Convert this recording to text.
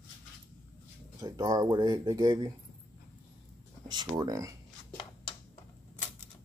Take the hardware they gave you and screw it in.